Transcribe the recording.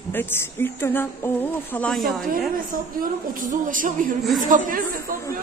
Evet, ilk dönem o falan yani. Hesaplıyorum hesaplıyorum, 30'a ulaşamıyorum. Hesaplıyorum hesaplıyorum.